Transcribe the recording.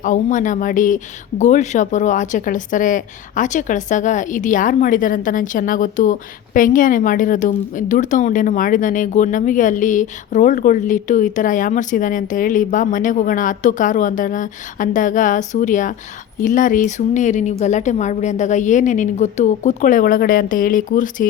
ಅವಮಾನ ಮಾಡಿ ಗೋಲ್ಡ್ ಶಾಪರು ಆಚೆ ಕಳಿಸ್ತಾರೆ. ಆಚೆ ಕಳಿಸಿದಾಗ ಇದು ಯಾರು ಮಾಡಿದ್ದಾರೆ ಅಂತ ನಂಗೆ ಚೆನ್ನಾಗಿ ಗೊತ್ತು, ಪೆಂಗ್ಯಾನೆ ಮಾಡಿರೋದು, ದುಡ್ಡು ತೊಗೊಂಡೇನೋ ಮಾಡಿದ್ದಾನೆ, ನಮಗೆ ಅಲ್ಲಿ ರೋಲ್ಡ್ ಗೋಲ್ಡ್ ಇಟ್ಟು ಈ ಥರ ಯಾಮರ್ಸಿದ್ದಾನೆ ಅಂತ ಹೇಳಿ ಬಾ ಮನೆಗೆ ಹೋಗೋಣ, ಹತ್ತು ಕಾರು ಅಂದಾಗ ಸೂರ್ಯ ಇಲ್ಲ ರೀ ಸುಮ್ಮನೆ ಇರಿ, ನೀವು ಗಲಾಟೆ ಮಾಡಿಬಿಡಿ ಅಂದಾಗ ಏನೇ ನಿನಗೆ ಗೊತ್ತು, ಕೂತ್ಕೊಳ್ಳೆ ಒಳಗಡೆ ಅಂತ ಹೇಳಿ ಕೂರಿಸಿ.